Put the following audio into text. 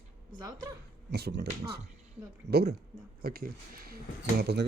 Завтра? Наступну п'ятницю. А, добре. Добре? Да. Окей. Зона.